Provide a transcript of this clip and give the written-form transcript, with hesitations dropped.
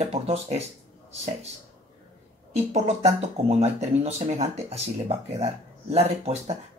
Por 2 es 6. Y por lo tanto, como no hay término semejante, así le va a quedar la respuesta.